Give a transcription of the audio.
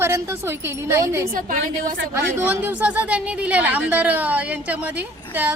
पर्यंत सोय केली नाही त्यांनी. आणि 2 दिवसाचा त्यांनी दिलेला आमदार यांच्यामध्ये त्या.